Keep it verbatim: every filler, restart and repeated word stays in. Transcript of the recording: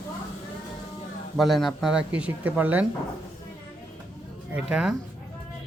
বলেন, আপনারা কি শিখতে পারলেন এটা?